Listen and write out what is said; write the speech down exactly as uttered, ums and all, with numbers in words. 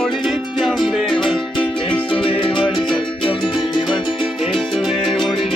ஒளி நித்தியம் தேவன். இயேசுவே வழி, சத்தியம், ஜீவன். இயேசுவே ஒளி.